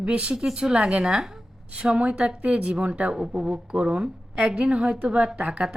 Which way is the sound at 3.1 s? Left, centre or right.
Centre.